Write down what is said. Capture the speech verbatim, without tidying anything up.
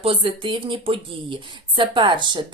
Позитивні події. Це перше.